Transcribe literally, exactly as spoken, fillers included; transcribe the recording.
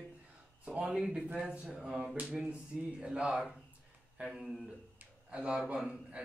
So only difference uh, between C L R and L R one and